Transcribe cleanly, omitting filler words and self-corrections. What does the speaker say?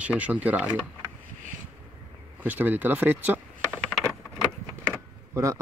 Senso antiorario. Questa vedete la freccia. Ora